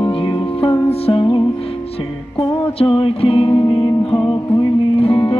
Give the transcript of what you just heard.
要分手。如果再見面，學會面對。